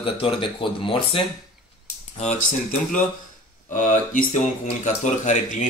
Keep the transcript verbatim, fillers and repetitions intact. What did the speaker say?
Legător de cod Morse. Ce se întâmplă? Este un comunicator care primește.